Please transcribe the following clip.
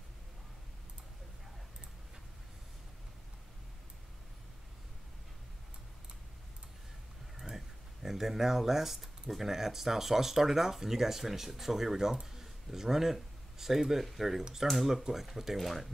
All right, and then now last, we're going to add style. So I'll start it off and you guys finish it. So here we go. Just run it, save it. There you go. It's starting to look like what they wanted.